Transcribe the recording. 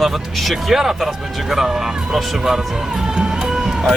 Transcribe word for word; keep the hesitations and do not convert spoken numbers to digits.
Nawet siekiera teraz będzie grała, proszę bardzo. A